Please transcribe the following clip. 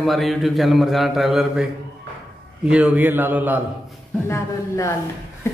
हमारे YouTube channel Marjana traveller पे। ये हो गई है लालो लाल। लालो लाल।